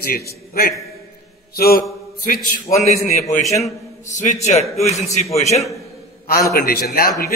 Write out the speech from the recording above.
GH, right? So switch 1 is in A position, switch 2 is in C position, on condition, lamp will be.